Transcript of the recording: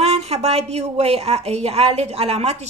حبايبي هو يعالج علامات.